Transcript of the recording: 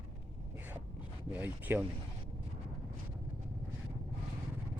นี่ครับเหลืออีกเที่ยวหนึ่ง